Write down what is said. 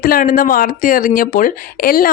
ാണെന്ന വാർത്തയറിഞ്ഞപ്പോൾ.